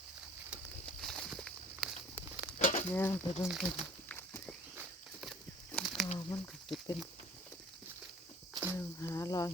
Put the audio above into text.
ย่างไปเบิ่งกัน ก็มันก็สิเป็น ย่างหาเลาะ